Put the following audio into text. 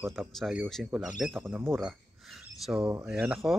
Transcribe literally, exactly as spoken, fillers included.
Tapos ayusin ko lang, benta ko na mura. So, ayan ako.